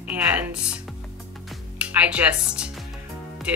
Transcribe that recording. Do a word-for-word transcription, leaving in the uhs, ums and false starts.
And I just did.